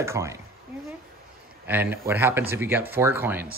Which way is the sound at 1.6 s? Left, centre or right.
Centre.